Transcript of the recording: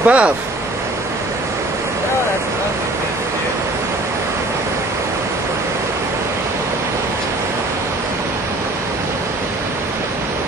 Above. Oh, that's an ugly fish, dude.